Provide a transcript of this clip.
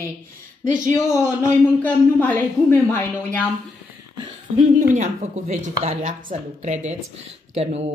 Deci noi mâncăm numai legume, mai nu ne-am făcut vegetarian, să nu credeți că nu.